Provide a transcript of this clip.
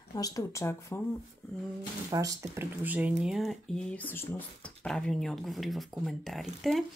Аз ще очаквам вашите предложения и всъщност правилни отговори в коментарите.